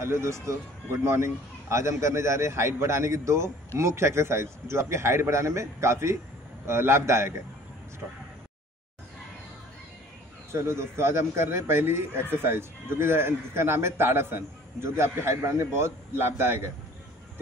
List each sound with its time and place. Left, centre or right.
0.0 s a man's voice: right
10.5 s a man's voice: right